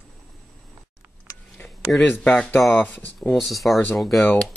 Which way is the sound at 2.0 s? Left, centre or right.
Centre.